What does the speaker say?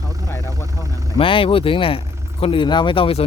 เขาเท่าไหร่เราก็เท่านั้นแหละ ไม่พูดถึงนะคนอื่นเราไม่ต้องไปสน